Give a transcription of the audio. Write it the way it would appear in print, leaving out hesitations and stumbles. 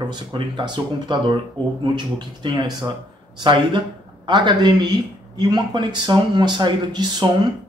Para você conectar seu computador ou notebook que tenha essa saída, HDMI e uma conexão, uma saída de som.